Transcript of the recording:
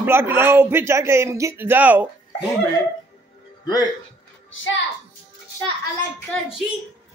Blocking the whole picture. I can't even get the dog. Move, man. Great. Shot. Shot. I like G.